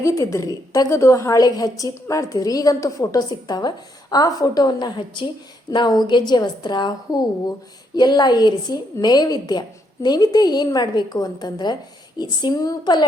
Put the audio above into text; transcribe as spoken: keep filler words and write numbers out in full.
ತೆಗಿತಿದ್ರಿ, ತೆಗೆದು ಹಾಳೆಗೆ ಹಚ್ಚಿ ಮಾಡ್ತಿದ್ರು. ಈಗಂತೂ ಫೋಟೋ ಸಿಗ್ತಾವೆ. ಆ ಫೋಟೋವನ್ನು ಹಚ್ಚಿ ನಾವು ಗೆಜ್ಜೆ ವಸ್ತ್ರ, ಹೂವು ಎಲ್ಲ ಏರಿಸಿ ನೈವೇದ್ಯ ನೈವೇದ್ಯ ಏನು ಮಾಡಬೇಕು ಅಂತಂದ್ರೆ, ಈ ಸಿಂಪಲ್.